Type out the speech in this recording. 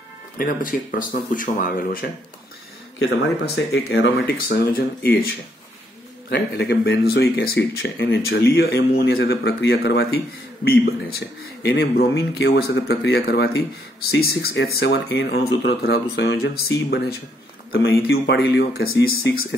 એના પછી એક પ્રશ્ન પૂછવામાં આવેલો છે કે તમારી પાસે એક એરોમેટિક સંયોજન એ છે, રાઈટ, એટલે કે બેન્ઝોઇક એસિડ છે, એને જલીય એમોનિયા સાથે પ્રક્રિયા કરવાથી બી બને છે. એને બ્રોમિન KOH સાથે પ્રક્રિયા કરવાથી C6H7N અણુસૂત્ર ધરાવતું સંયોજન સી બને છે. તમે અહીંથી ઉપાડી લ્યો કે C6.